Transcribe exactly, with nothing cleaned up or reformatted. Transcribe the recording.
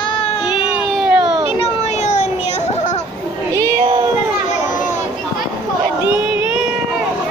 Ew! Tingnan mo yun, yuck. Ew! Kadiri!